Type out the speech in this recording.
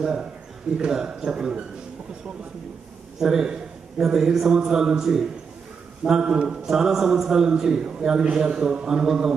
ఇక్కడ చెప్పడం జరిగింది. సరే, గత 7 సంవత్సరాల నుంచి నాకు చాలా సంవత్సరాల నుంచి యాదగిరి గారితో అనుబంధం.